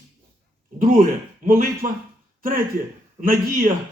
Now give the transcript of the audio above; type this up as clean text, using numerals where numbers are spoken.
Друге — молитва. Третє — надія.